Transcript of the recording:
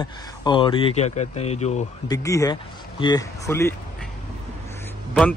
और ये क्या कहते हैं, ये जो डिग्गी है ये फुली बंद।